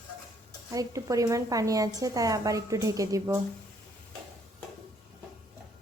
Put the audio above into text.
আর একটু পরিমাণ পানি আছে, তাই আবার একটু ঢেকে দিব।